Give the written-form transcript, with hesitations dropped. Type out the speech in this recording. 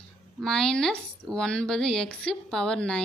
Minus 9 x power 9.